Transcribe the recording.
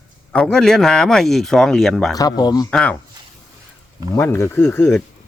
เอาเงินเหรียญหามาอีกสองเหรียญบาท ครับผม อ้าว มันก็คือ